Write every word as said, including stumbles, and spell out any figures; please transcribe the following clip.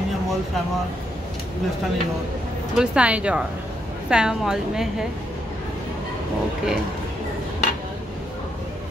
Mall Saima Gulistan जौहर। गुलिस्तान जौहर Saima mall में है। Okay.